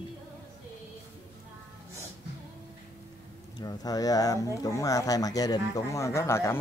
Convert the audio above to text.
Rồi thôi cũng thay mặt gia đình cũng rất là cảm.